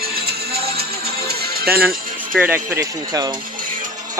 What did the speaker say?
Then Spirit Expedition Co.